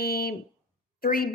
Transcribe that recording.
Three.